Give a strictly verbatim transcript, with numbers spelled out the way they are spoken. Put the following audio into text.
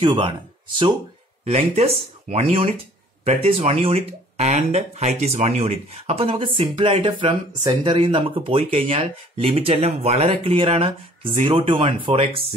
ക്യൂബാണ്. So length is one unit, breadth is one unit and height is one unit. അപ്പൊ നമുക്ക് simple ആയിട്ട് from സെന്ററിൽ നിന്ന് നമുക്ക് പോയി കഴിഞ്ഞാൽ ലിമിറ്റ് എല്ലാം വളരെ ക്ലിയർ ആണ്. Zero to one for x.